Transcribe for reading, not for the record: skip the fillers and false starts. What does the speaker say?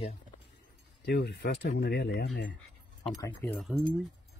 Her. Det er jo det første, hun er ved at lære med omkring bederiet, ikke?